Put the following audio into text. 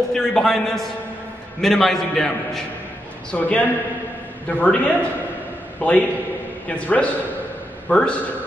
Theory behind this, minimizing damage. So again, diverting it, blade against wrist, burst.